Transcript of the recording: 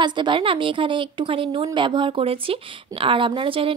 ভাজতে পারেন। আমি এখানে একটুখানি নুন ব্যবহার করেছি, আর আপনারা চাইলে